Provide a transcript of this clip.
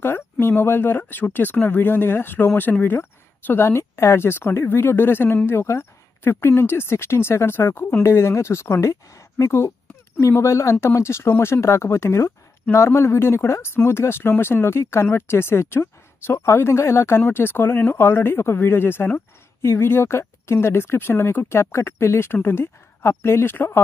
మీ mobile ద్వారా shoot చేసుకున్న video ఉంది కదా, slow motion video, so దాన్ని యాడ్ చేసుకోండి. వీడియో డ్యూరేషన్ అనేది ఒక 15 నుంచి 16 సెకండ్స్ వరకు ఉండే విధంగా చూసుకోండి. మీకు మీ మొబైల్లో అంత మంచి స్లో మోషన్ రాకపోతే మీరు నార్మల్ వీడియోని కూడా స్మూత్గా స్లో మోషన్లోకి కన్వర్ట్ చేసేయచ్చు. సో ఆ విధంగా ఎలా కన్వర్ట్ చేసుకోవాలో నేను ఆల్రెడీ ఒక వీడియో చేశాను. ఈ వీడియో కింద డిస్క్రిప్షన్లో మీకు క్యాప్కట్ ప్లేలిస్ట్ ఉంటుంది. ఆ ప్లేలిస్ట్లో.